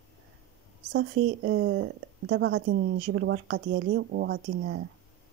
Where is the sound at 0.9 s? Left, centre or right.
Right.